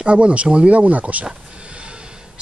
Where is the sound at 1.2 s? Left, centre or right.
Right.